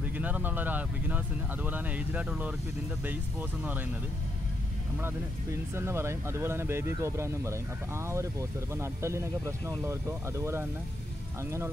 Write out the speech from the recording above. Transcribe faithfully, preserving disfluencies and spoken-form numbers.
Beginner എന്നുള്ള ഒരു ബിഗിനേഴ്സിന് അതുപോലെ തന്നെ ഏജ്ഡായിട്ടുള്ളവർക്ക് ഇതിന്റെ ബേസ് പോസ് എന്ന് പറയുന്നത് നമ്മളതിന് സ്പിൻസ് എന്ന് പറയും, അതുപോലെ തന്നെ ബേബി കോബ്ര എന്നും പറയും. അപ്പോൾ ആ ഒരു പോസ്റ്റർ ഇപ്പോൾ നട്ടെല്ലിനൊക്കെ പ്രശ്നമുള്ളവർക്കോ അതുപോലെ തന്നെ അങ്ങനെയുള്ള.